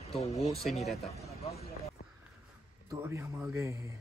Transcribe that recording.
तो वो सही नहीं रहता। तो अभी हम आ गए हैं।